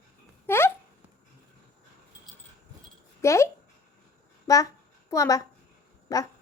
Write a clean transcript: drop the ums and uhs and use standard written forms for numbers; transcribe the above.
ഏ ഡേയ്, വാ പോവാം, വാ വാ.